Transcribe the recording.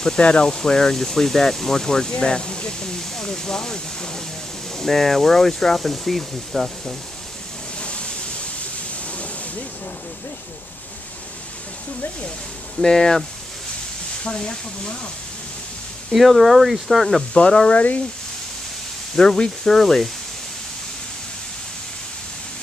Put that elsewhere and just leave that more towards the back. You get some other flowers and put in there. Nah, we're always dropping seeds and stuff, so. These things are vicious. There's too many of them. Nah. Cut half of them out. You know, they're already starting to bud already. They're weeks early.